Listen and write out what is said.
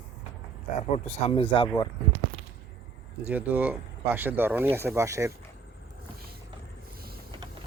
তারপর তো সামনে যাবো আর কি, যেহেতু পাশে ধরনই আছে বাঁশের।